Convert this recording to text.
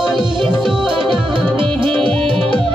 सो जावे है।